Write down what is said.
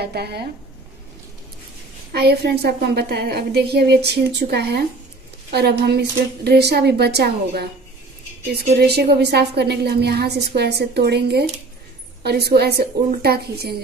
जाता है। आइए फ्रेंड्स आपको हम बताएं, अब देखिए अब ये छिल चुका है और अब हम इसमें रेशा भी बचा होगा, तो इसको रेशे को भी साफ करने के लिए हम यहाँ से इसको ऐसे तोड़ेंगे और इसको ऐसे उल्टा खींचेंगे।